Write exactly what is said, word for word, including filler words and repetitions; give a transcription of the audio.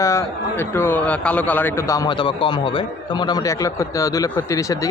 একটু কালো কালার, একটু দাম হয়তো বা কম হবে। তো মোটামুটি এক লক্ষ দুই লক্ষ তিরিশের দিকে।